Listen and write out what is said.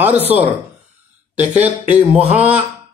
তেখেত এই মহা।